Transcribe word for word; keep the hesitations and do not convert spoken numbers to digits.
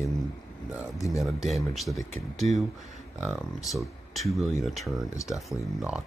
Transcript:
In uh, the amount of damage that it can do. Um, so two million a turn is definitely not